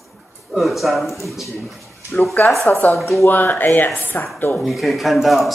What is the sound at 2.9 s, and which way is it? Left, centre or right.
Speech, centre.